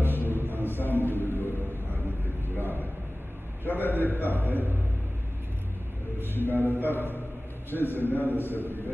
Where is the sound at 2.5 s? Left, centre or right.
Left.